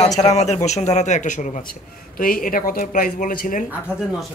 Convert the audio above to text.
তাছাড়া আমাদের বসুন্ধরাতেও একটা শোরুম আছে। তো এটা কত প্রাইস বলেছিলেন? 8,900।